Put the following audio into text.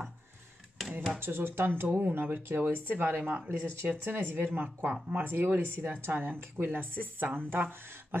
Ne faccio soltanto una per chi la volesse fare, ma l'esercitazione si ferma qua. Ma se io volessi tracciare anche quella a 60,